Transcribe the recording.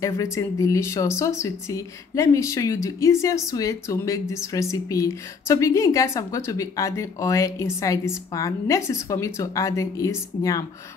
Everything delicious. So sweetie, let me show you the easiest way to make this recipe. To begin, guys, I'm going to be adding oil inside this pan. Next is for me to add in is yam.